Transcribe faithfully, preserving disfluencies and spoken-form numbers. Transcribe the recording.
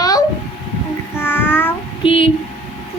কি?